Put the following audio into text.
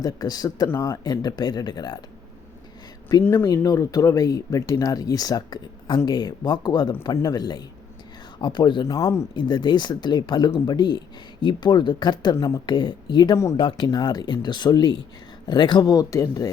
அதற்கு சித்னா என்று பெயரிடுகிறார். பின்னும் இன்னொரு துறவை வெட்டினார் ஈசாக்கு. அங்கே வாக்குவாதம் பண்ணவில்லை. அப்பொழுது நாம் இந்த தேசத்திலே பலுகும்படி இப்பொழுது கர்த்தர் நமக்கு இடம் உண்டாக்கினார் என்று சொல்லி ரெகபோத் என்று